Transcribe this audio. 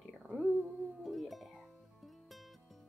Here. Ooh, yeah.